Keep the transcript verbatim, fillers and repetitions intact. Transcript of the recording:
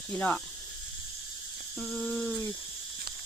พี่น้อง เอ้ย